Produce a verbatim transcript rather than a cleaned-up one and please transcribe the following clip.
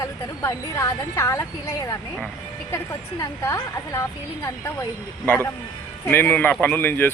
గలుగుతారు, బండి రాదని చాలా ఫీల్ అయ్యేదాన్ని. ఇక్కడికి వచ్చినాక అసలు ఆ ఫీలింగ్ అంతా పోయింది. నడు- మనం నేను నా పనులు నేను.